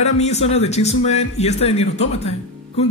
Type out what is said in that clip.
Para mí son las de Chainsaw Man y esta de Nier Automata.